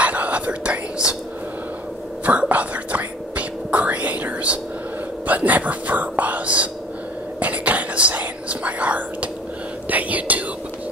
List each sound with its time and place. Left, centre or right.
0.0 s whispering: right
2.2 s whispering: right